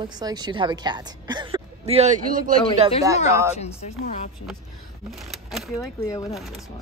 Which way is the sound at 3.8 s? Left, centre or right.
Left.